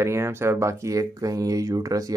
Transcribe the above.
Perineum से और बाकी एक कहीं ये यूट्रस।